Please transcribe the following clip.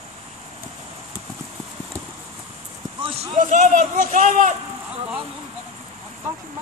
Burak abi var, Burak abi var.